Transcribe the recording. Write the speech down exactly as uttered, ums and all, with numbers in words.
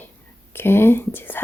이렇게 이제.